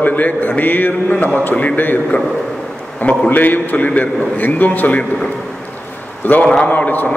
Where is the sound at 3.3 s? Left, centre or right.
Left.